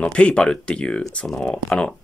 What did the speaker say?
PayPal っていう、